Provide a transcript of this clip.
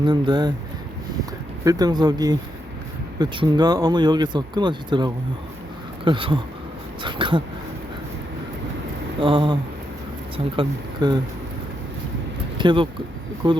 있는데 1등석이 그 중간 어느 역에서 끊어지더라고요. 그래서 잠깐 계속 그래도.